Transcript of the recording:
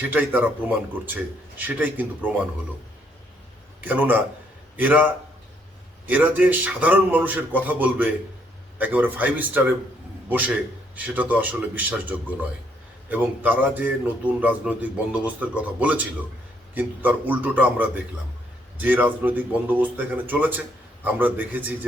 সেটাই তারা প্রমাণ করছে, সেটাই কিন্তু প্রমাণ হলো। কেননা এরা এরা যে সাধারণ মানুষের কথা বলবে একেবারে ফাইভ স্টারে বসে, সেটা তো আসলে বিশ্বাসযোগ্য নয়। এবং তারা যে নতুন রাজনৈতিক বন্দোবস্তের কথা বলেছিল, কিন্তু তার উল্টোটা আমরা দেখলাম। যে রাজনৈতিক বন্দোবস্ত এখানে চলেছে, আমরা দেখেছি যে।